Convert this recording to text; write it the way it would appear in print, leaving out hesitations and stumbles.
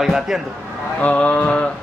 Lagi latihan tuh?